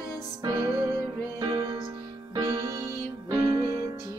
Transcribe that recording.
Spirit be with you.